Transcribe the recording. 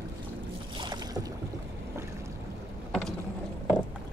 (no speech)